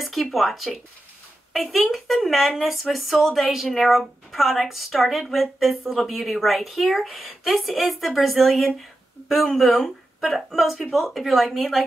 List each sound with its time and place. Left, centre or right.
0.0 s speech: centre